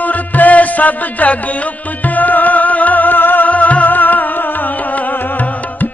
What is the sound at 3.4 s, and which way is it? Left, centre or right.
Music, left.